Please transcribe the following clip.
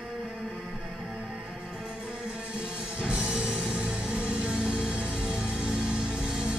(no speech)